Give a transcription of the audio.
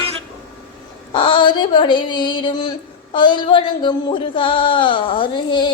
ஆறு படை வீடும் அருள் வழங்கும் முருகா அருகே.